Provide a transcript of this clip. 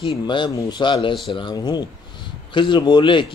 कि मैं मूसा अलैहिस्सलाम हूँ। खिज़्र बोले।